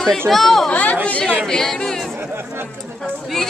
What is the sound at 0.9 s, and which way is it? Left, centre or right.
Speech, left.